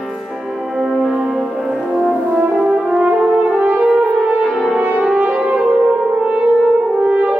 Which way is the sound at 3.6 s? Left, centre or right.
Right.